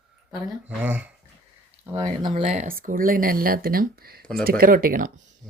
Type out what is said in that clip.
പറഞ്ഞോ. അപ്പോൾ നമ്മളെ സ്കൂളിൽ ഇങ്ങനെ എല്ലാത്തിനും സ്റ്റിക്കർ ഒട്ടിക്കണം.